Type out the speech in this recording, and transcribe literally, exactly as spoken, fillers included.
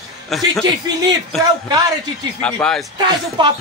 Titi Felipe, tu é o cara, Titi Felipe. Rapaz. Traz o papo.